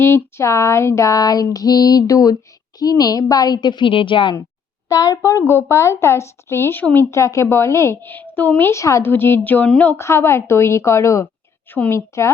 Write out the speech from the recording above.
চাল, ডাল, ঘি, দুধ কিনে বাড়িতে ফিরে যান। তারপর গোপাল তার স্ত্রী সুমিত্রাকে বলে, তুমি সাধুজির জন্য খাবার তৈরি করো। সুমিত্রা।